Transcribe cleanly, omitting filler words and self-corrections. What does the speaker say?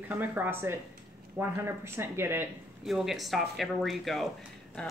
Come across it, 100% get it. You will get stopped everywhere you go.